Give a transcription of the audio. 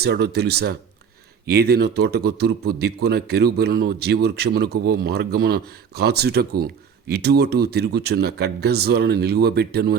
చేశాడో తెలుసా? ఏదైనా తోటకు తూర్పు దిక్కున కెరూబులను జీవవృక్షమునకు మార్గమున కాచుటకు ఇటు అటు తిరుగుచున్న ఖడ్గజ్వాలను నిలువబెట్టెను.